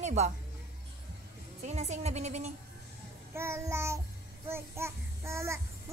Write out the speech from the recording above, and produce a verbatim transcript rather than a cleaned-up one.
Ba? Sige na, sing na, bini-bini. Kulay, puta, mama.